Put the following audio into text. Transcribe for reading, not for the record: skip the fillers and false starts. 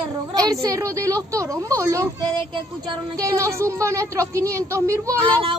El cerro de los Torombolos. Ustedes que escucharon que nos zumba nuestros 500.000 bolos.